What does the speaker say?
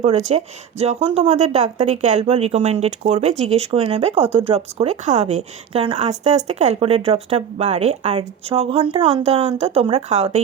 পড়েছে। যখন তোমাদের ডাক্তারি ক্যালপল রিকমেন্ডেড করবে, জিজ্ঞেস করে নেবে কত ড্রপস করে খাওয়াবে, কারণ আস্তে আস্তে ক্যালপলের ড্রপসটা বাড়ে। আর 6 ঘন্টার অন্তর অন্তর তোমরা খাওয়াতেই।